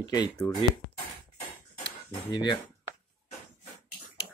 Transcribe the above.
Ka ei tur hi nia.